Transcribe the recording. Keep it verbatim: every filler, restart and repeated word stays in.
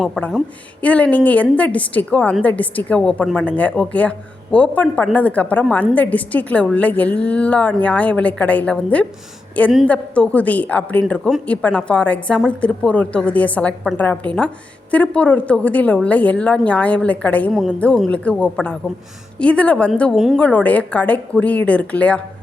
Open ஆகும். இதில் நீங்கள் எந்த டிஸ்ட்ரிக்கோ அந்த டிஸ்ட்ரிக்கை ஓப்பன் பண்ணுங்கள். ஓகேயா? ஓப்பன் பண்ணதுக்கப்புறம் அந்த டிஸ்ட்ரிக்டில் உள்ள எல்லா நியாய விலைக்கடையில் வந்து எந்த தொகுதி அப்படின்னு இருக்கும். இப்போ நான் ஃபார் எக்ஸாம்பிள் திருப்போரூர் தொகுதியை செலக்ட் பண்ணுறேன் அப்படின்னா, திருப்போரூர் தொகுதியில் உள்ள எல்லா நியாய விலைக்கடையும் வந்து உங்களுக்கு ஓப்பன் ஆகும். இதில் வந்து உங்களுடைய கடை குறியீடு இருக்கு இல்லையா?